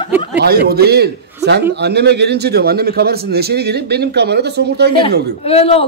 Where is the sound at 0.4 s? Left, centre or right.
Right.